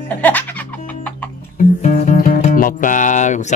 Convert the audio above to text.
Một.